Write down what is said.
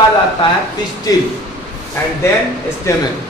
बाद आता है pistil and then stamen.